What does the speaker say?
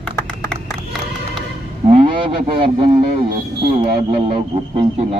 నియోజకవర్గంలో ఎస్సీ వార్డులలో గుర్తించి.